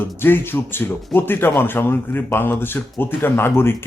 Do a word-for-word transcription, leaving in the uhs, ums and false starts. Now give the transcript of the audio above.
যেই চুপ ছিল, প্রতিটা মানুষ, আমি মনে করি বাংলাদেশের প্রতিটা নাগরিক।